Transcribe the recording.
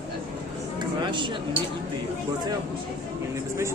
Краще не йти, бо це небезпечно.